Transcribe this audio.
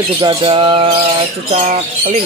Juga ada cucak keling.